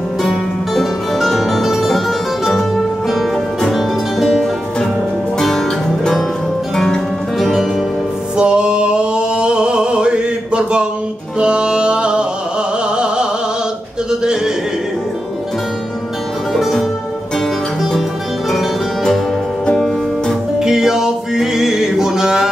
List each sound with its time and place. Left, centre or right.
0.2 s music: centre
7.3 s music: centre
8.4 s music: centre
14.2 s neigh: centre
16.5 s music: centre
20.5 s music: centre